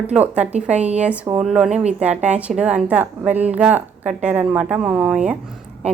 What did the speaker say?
35 years ఓల్డ్లోనే with attached అంతా వెల్గా కట్టారనమాట మా మామయ్య.